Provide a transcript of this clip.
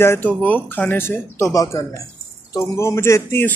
जाए तो वो खाने से तौबा कर लें। तो वो मुझे इतनी।